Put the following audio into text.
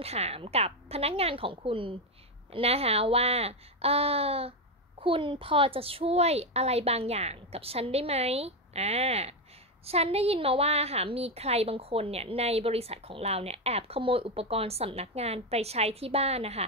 ถามกับพนักงานของคุณ นะคะว่า คุณพอจะช่วยอะไรบางอย่างกับฉันได้ไหม ฉันได้ยินมาว่าค่ะมีใครบางคนเนี่ยในบริษัทของเราเนี่ยแอบขโมยอุปกรณ์สำนักงานไปใช้ที่บ้านนะคะ